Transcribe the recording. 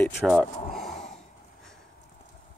Truck.